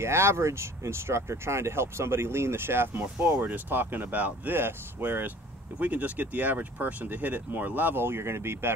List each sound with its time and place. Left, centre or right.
0.0 s speech: right
3.2 s speech: right
5.8 s speech: right